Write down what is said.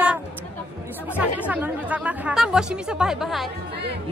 Special kisa nung rijak lakha. Tam bo simi sa bahai bahai.